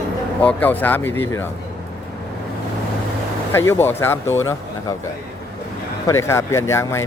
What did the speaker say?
ออก93อีดีพี่น้อง ใครอยู่บอก3ตัวเนาะนะครับก็ พอได้ค่าเปลี่ยนยางใหม่